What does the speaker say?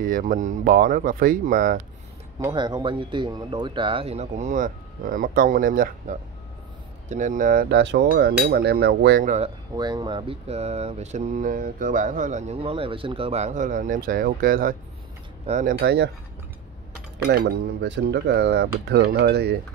Mình bỏ rất là phí, mà món hàng không bao nhiêu tiền mà đổi trả thì nó cũng mất công anh em nha. Đó. Cho nên đa số nếu mà anh em nào quen rồi, quen mà biết vệ sinh cơ bản thôi, là những món này vệ sinh cơ bản thôi là anh em sẽ ok thôi. Đó, anh em thấy nhá, cái này mình vệ sinh rất là bình thường thôi thì.